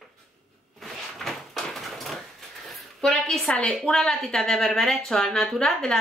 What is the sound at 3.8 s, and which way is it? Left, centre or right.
Speech, centre.